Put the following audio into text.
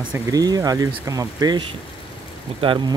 Sangria, ali o escama-peixe. Botaram